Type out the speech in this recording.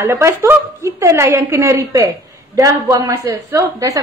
Lepas tu, kita lah yang kena repair. Dah buang masa. So, dah.